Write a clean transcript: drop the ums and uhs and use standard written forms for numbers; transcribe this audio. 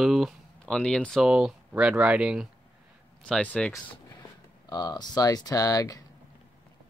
Blue on the insole, red writing, size 6, size tag.